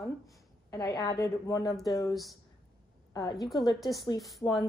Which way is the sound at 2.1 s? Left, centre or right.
Centre.